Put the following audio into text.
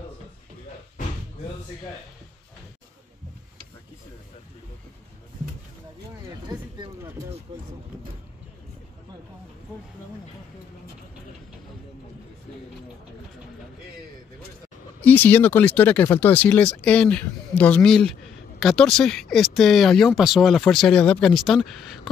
Cuidado, se cae. Aquí se debe estar piloto. El avión en el ejército tenemos marcado cuál son. Y siguiendo con la historia que me faltó decirles, en 2014 este avión pasó a la Fuerza Aérea de Afganistán.